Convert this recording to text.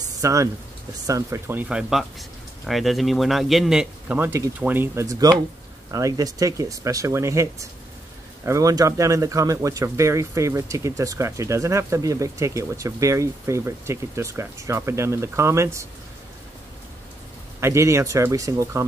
Sun. The sun for 25 bucks. All right, doesn't mean we're not getting it. Come on, ticket 20. Let's go. I like this ticket, especially when it hits. Everyone drop down in the comment what's your very favorite ticket to scratch. It doesn't have to be a big ticket. What's your very favorite ticket to scratch? Drop it down in the comments. I did answer every single comment.